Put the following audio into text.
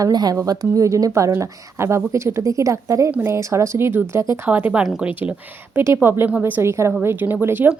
আমি বললাম, হ্যাঁ বাবা, তুমি ওই জন্য পারো না। আর বাবুকে ছোটো থেকেই ডাক্তারে মানে সরাসরি দুধটাকে খাওয়াতে বারণ করেছিল, পেটে প্রবলেম হবে, শরীর খারাপ হবে, এর জন্য বলেছিল।